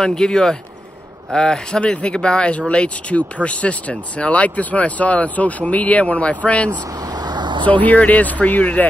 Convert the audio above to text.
And give you something to think about as it relates to persistence. And I like this one. I saw it on social media, one of my friends. So here it is for you today.